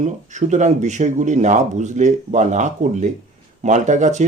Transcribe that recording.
সুতরাং বিষয়গুলি না বুঝলে বা না করলে মালটা গাছের।